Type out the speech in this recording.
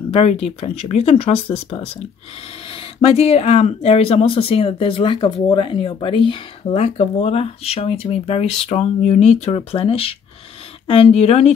Very deep friendship. You can trust this person. My dear Aries, I'm also seeing that there's lack of water in your body. Lack of water showing to me very strong. You need to replenish. And you don't need